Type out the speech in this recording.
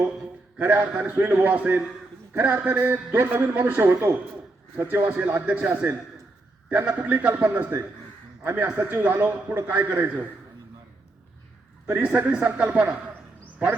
खऱ्या अर्थाने सुनील भाऊ असेल, खऱ्या अर्थाने जो नवीन मनुष्य होतो, सचिव असेल, अध्यक्ष असेल, त्यांना कुठलीही कल्पना नसते. आम्ही सचिव झालो, पुढं काय करायचं? तर ही सगळी संकल्पना.